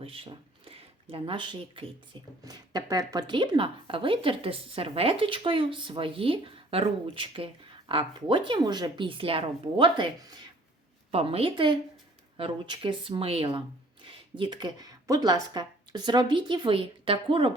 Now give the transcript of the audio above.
Вийшла для нашої киці. Тепер потрібно витерти серветочкою свої ручки, а потім уже після роботи помити ручки з милом. Дітки, будь ласка, зробіть і ви таку роботу.